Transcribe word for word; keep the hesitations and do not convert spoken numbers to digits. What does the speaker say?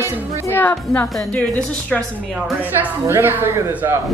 Yeah, nothing. Dude, this is stressing me out right now. We're gonna figure this out.